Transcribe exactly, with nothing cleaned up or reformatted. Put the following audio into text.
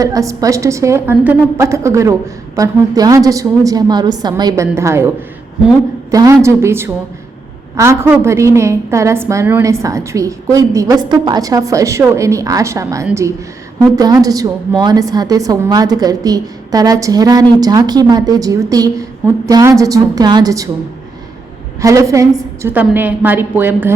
અસ્પષ્ટ છે, અંતનો પથ અઘરો, પણ હું ત્યાં જ છું જ્યાં મારો સમય બંધાયો. હું ત્યાં જ ઊભી છું, આંખો ભરીને તારા સ્મરણોને સાચવી. કોઈ દિવસ તો પાછા ફરશો એની આશા માંજી. હું ત્યાં જ છું, મૌન સાથે સંવાદ કરતી, તારા ચહેરાની ઝાંખી માટે જીવતી. હું ત્યાં જ છું, ત્યાં જ છું. હેલો ફ્રેન્ડ્સ, જો તમને મારી પોએમ.